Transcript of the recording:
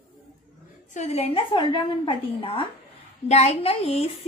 So இதில் என்ன சொல்கிறாங்கன்னு பார்த்தீங்கன்னா, டயக்னல் ஏசி.